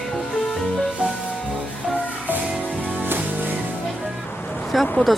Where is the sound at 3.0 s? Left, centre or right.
Right.